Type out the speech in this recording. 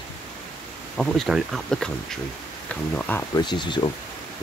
I thought it was going up the country, coming up, but it seems to be sort of